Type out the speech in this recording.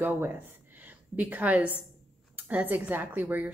Go with, because that's exactly where your